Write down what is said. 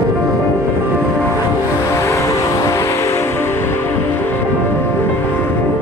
(no speech)